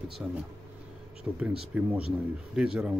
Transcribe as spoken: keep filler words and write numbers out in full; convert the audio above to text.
Специально, что в принципе можно и фрезером.